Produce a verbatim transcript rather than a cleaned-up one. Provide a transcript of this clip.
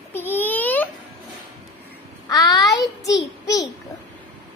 P I G pig.